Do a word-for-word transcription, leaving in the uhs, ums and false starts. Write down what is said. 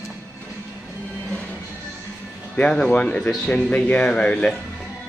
The other one is a Schindler Eurolift.